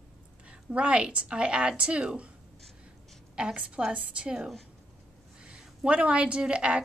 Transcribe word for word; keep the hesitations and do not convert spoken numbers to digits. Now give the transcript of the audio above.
Right, I add two. X plus two. What do I do to x?